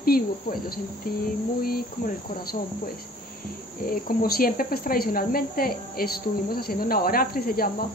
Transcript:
Vivo, pues lo sentí muy como en el corazón, pues. Como siempre, pues tradicionalmente estuvimos haciendo Navaratri, se llama,